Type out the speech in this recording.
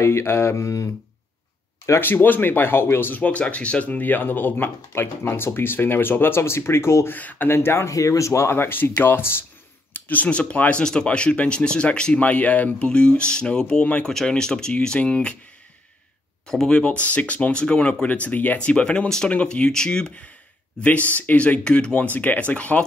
It actually was made by Hot Wheels as well, because it actually says on the little like mantelpiece thing there as well. But that's obviously pretty cool. And then down here as well, I've actually got just some supplies and stuff. But I should mention, this is actually my blue snowball mic, which I only stopped using probably about 6 months ago when I upgraded to the Yeti. But if anyone's starting off YouTube, this is a good one to get. It's like half